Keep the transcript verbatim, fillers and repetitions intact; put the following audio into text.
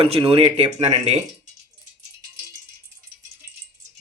కొంచెం నూనె టేపుతున్నానండి.